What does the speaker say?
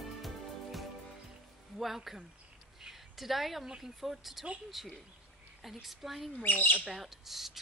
Welcome. Today I'm looking forward to talking to you and explaining more about